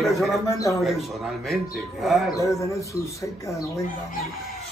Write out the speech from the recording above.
Personalmente, Personalmente, claro. Debe tener sus cerca de 90 años.